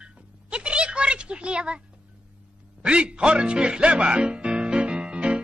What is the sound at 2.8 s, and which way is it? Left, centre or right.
Music, right.